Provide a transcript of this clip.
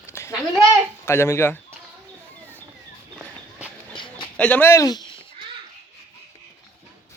জামিল রে। কা জামিল কা? এই জামিল।